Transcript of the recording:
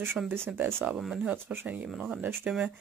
Schon ein bisschen besser, aber man hört es wahrscheinlich immer noch an der Stimme.